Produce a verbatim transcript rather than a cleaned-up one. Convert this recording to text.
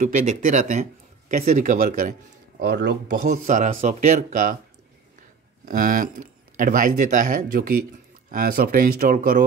पे देखते रहते हैं कैसे रिकवर करें, और लोग बहुत सारा सॉफ्टवेयर का एडवाइस देता है जो कि सॉफ्टवेयर इंस्टॉल करो।